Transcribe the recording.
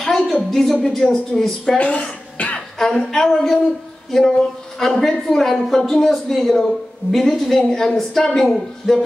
Height of disobedience to his parents and arrogant, ungrateful and continuously, belittling and stabbing their.